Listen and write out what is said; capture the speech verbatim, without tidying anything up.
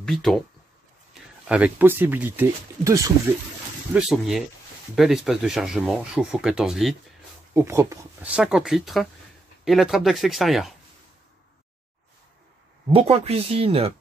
Biton, avec possibilité de soulever le sommier. Bel espace de chargement, chauffe-eau quatorze litres, eau propre cinquante litres et la trappe d'accès extérieur. Beau coin cuisine.